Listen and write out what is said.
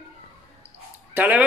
Talaba.